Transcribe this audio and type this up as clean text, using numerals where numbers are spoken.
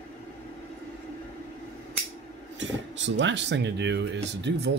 So the last thing to do is to do